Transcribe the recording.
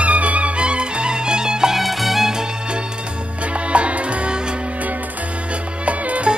(no speech)